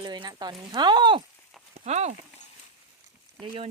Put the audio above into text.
เลยนะตอนนี้เฮ้า เฮ้า เดี๋ยวโยน